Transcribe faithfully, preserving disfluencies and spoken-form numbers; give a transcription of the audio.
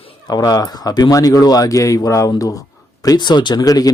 ಅವರ ಅಭಿಮಾನಿಗಳು ಹಾಗೆ ಇವರ ಒಂದು ಪ್ರೀತಿಸೋ ಜನಗಳಿಗೆ.